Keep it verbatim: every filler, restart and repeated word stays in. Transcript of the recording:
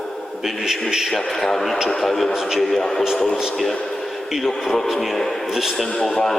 Byliśmy świadkami, czytając Dzieje Apostolskie, ilokrotnie występowali.